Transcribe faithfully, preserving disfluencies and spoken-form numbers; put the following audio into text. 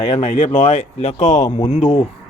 อันใหม่เรียบร้อย แล้วก็หมุนดู